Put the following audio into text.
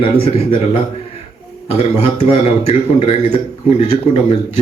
ಅನುಸರಿಸಿದಾರಲ್ಲ, ಅದರ ಮಹತ್ವ ನಾವು ತಿಳ್ಕೊಂಡ್ರೆ ನಿಜಕ್ಕೂ ನಿಜಕ್ಕೂ ನಮ್ಮ.